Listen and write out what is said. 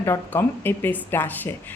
.com এই পেজটা আসে।